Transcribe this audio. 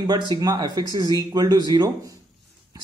But sigma fx is equal to 0.